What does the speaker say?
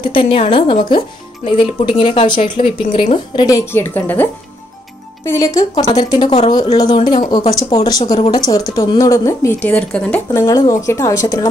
തന്നെയാണ് നമുക്ക് ഇതിൽ പുഡിങ്ങിലേക്ക് ആവശ്യമായിട്ടുള്ള വിപ്പിംഗ് ക്രീം റെഡിയാക്കി എടുക്കേണ്ടത്. അപ്പോൾ ഇതിലേക്ക് മധുരത്തിന്റെ കുറവ് ഉള്ളതുകൊണ്ട് ഞാൻ കുറച്ച് പൗഡർ ഷുഗർ കൂടെ ചേർത്തിട്ട് ഒന്നുകൂടെ ഒന്ന് ബീറ്റ് ചെയ്തെടുക്കുന്നുണ്ട്. അപ്പോൾ നിങ്ങൾ നോക്കിയിട്ട് ആവശ്യത്തിനുള്ള